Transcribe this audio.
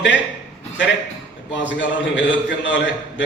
అంటే సరే పాసుకాలం నువ్వు ఏదో తిన్నావులే.